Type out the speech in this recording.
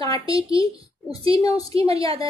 कांटे की, उसी में उसकी मर्यादा।